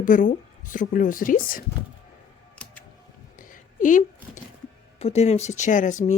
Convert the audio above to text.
Беру, зроблю зріз і подивимося через місяць.